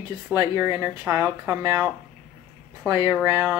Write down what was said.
Just let your inner child come out, play around.